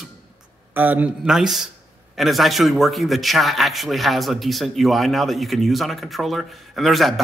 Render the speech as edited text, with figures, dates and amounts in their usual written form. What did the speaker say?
nice, and it's actually working. The chat actually has a decent UI now that you can use on a controller. And there's that.